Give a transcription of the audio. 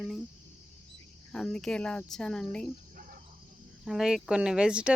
అందుకే ఇలా వచ్చానండి. అలాగే కొన్ని వెజిటబుల్స్.